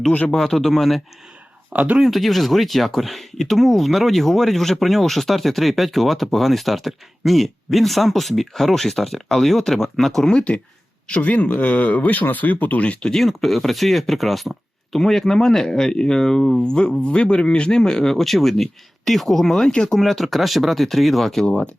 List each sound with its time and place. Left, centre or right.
0.3 s speech: centre
1.7 s speech: right
2.0 s speech: centre
11.2 s speech: left
13.1 s speech: centre
16.6 s speech: left
20.0 s speech: centre
21.4 s speech: left